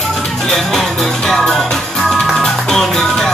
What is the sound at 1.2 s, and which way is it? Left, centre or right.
Music, centre.